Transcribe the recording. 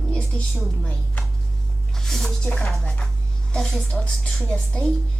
27. To jest ciekawe. Też jest od 30.